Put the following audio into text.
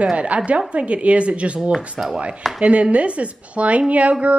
I don't think it is. It just looks that way. And then this is plain yogurt.